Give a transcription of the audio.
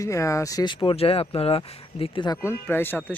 শেষ পর্যায়ে আপনারা দেখতে থাকুন, প্রায় 27।